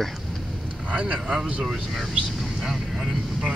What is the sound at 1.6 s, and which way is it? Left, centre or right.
Vehicle, centre.